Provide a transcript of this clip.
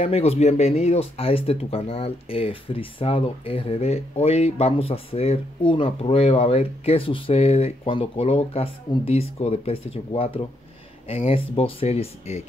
Amigos, bienvenidos a este tu canal Frisado RD. Hoy vamos a hacer una prueba a ver qué sucede cuando colocas un disco de PlayStation 4 en Xbox Series X.